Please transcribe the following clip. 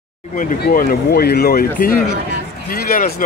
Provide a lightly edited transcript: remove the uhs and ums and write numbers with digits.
Wendell Gordon, the Warrior Lawyer. Can you let us know?